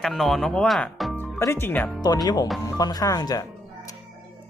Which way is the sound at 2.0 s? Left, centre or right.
Left.